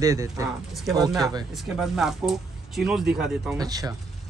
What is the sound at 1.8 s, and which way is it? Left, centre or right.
Speech, centre.